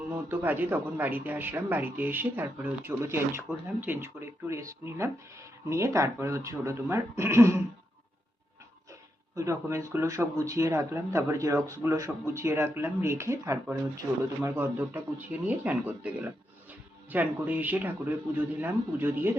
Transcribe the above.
মতো বাজে তখন বাড়িতে আসলাম। বাড়িতে এসে তারপরে হচ্ছে হলো চেঞ্জ করলাম, চেঞ্জ করে একটু রেস্ট নিলাম, নিয়ে তারপরে হচ্ছে হলো তোমার ওই ডকুমেন্টসগুলো সব গুছিয়ে রাখলাম, তারপরে জেরক্সগুলো সব গুছিয়ে রাখলাম, রেখে তারপরে হচ্ছে হলো তোমার ঘরদোরটা গুছিয়ে নিয়ে চান করতে গেলাম। চান করে এসে ঠাকুরের পুজো দিলাম, পুজো দিয়ে।